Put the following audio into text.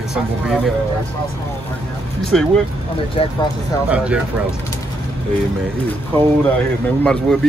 Something gonna be in there. Jack Frost's home right now. You say what? I'm at Jack Frost's house. Not Jack Frost. Hey man, it is cold out here, man. We might as well be.